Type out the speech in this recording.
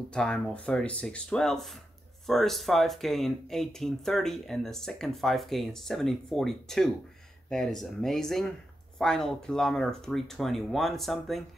Time of 36:12. First 5K in 18:30 and the second 5K in 17:42. That is amazing. Final kilometer 3:21 something.